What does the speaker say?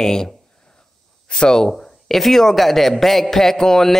So if you don't got that backpack on.